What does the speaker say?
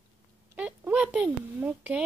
Weapon, okay.